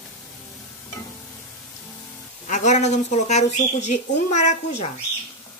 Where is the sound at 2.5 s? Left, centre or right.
Left.